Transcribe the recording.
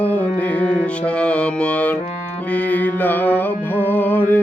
গণেশ আমার লীলা ভরে।